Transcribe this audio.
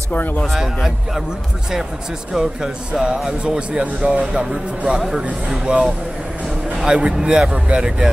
Scoring, a low scoring game. I'm rooting for San Francisco because I was always the underdog. I'm rooting for Brock Purdy to do well. I would never bet against.